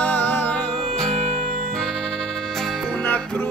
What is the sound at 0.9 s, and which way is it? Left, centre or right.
Music, centre.